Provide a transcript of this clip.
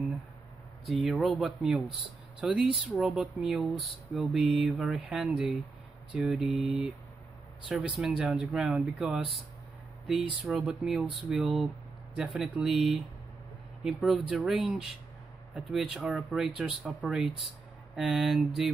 The robot mules. So these robot mules will be very handy to the servicemen down the ground because these robot mules will definitely improve the range at which our operators operates, and they